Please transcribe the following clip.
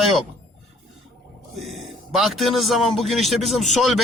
Yok. Baktığınız zaman bugün işte bizim sol